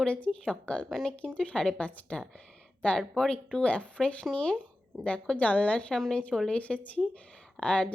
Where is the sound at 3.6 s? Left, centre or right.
Left.